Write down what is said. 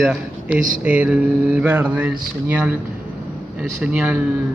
Es el verde, el señal.